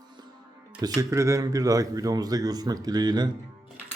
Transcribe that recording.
Teşekkür ederim. Bir dahaki videomuzda görüşmek dileğiyle.